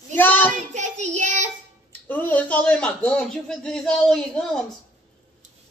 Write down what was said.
Y'all. Taste it, yes. Ooh, it's all in my gums. You put this all in your gums.